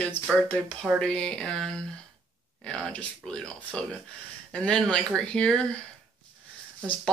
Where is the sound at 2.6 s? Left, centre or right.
Centre.